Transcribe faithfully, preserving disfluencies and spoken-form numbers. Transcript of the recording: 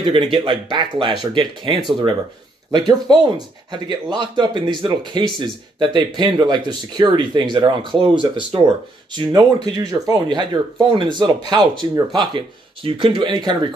They're gonna get like backlash or get canceled or whatever. Like your phones had to get locked up in these little cases that they pinned with like the security things that are on clothes at the store. So no one could use your phone. You had your phone in this little pouch in your pocket, so you couldn't do any kind of